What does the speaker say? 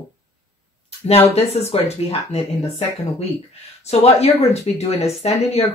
Now, this is going to be happening in the second week. So what you're going to be doing is standing your